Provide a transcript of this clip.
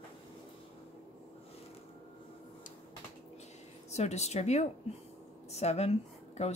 So distribute, 7 goes